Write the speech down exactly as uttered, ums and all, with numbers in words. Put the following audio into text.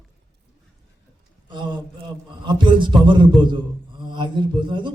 Appearance power ಇರ್ಬೋದು, ಆ, ಇದಿರ್ಬೋದು ಅದು.